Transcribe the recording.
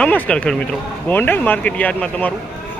નમસ્કાર ખેડૂત મિત્રો, ગોંડલ માર્કેટ યાર્ડમાં તમારું